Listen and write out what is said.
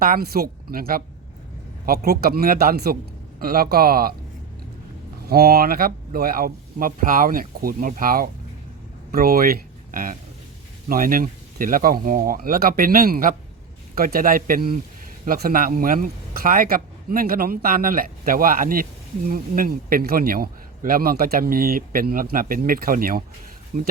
ตาลสุกนะครับ พอคลุกกับเนื้อตาลสุกแล้วก็ ห่อนะครับ โดยเอามะพร้าวเนี่ยขูดมะพร้าว โปรย หน่อยนึงเสร็จแล้วก็ห่อแล้วก็ไปนึ่งครับ ก็จะได้เป็นลักษณะเหมือนคล้ายกับนึ่งขนมตาลนั่นแหละ แต่ว่าอันนี้ นึ่งเป็นข้าวเหนียว แล้วมันก็จะมีเป็นลักษณะเป็นเม็ดข้าวเหนียว มันจะ